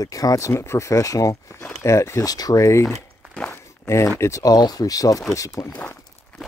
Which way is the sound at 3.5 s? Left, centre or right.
Left.